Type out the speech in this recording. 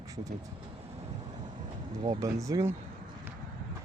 Що тут? Два бензин.